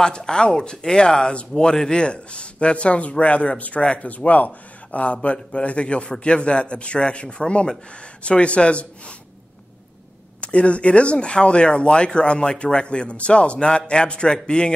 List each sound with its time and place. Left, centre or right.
0.0 s speech: centre
4.1 s speech: left
10.4 s speech: left